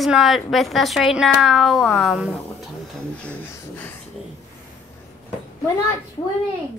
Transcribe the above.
Not with us right now. What time Tom and Jerry's closes today. We're not swimming.